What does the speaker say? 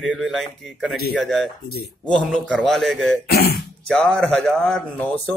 Railway line की connect किया जाए जी, वो हम लोग करवा ले गए। 4900।